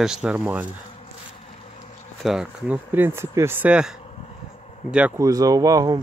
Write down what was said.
Нормально. Так, ну, в принципі, все. Дякую за увагу.